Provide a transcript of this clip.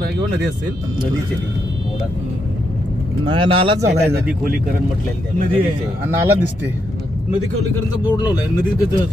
किंवा नदी असेल. नदीच आहे ती. ओढा. नाही, नालाच झालाय. नदी खोलीकरण म्हटलेलं त्यांनी. नदी आहे. नाला दिसते. नदी खोलीकरणचा बोर्ड लावलाय. नदी.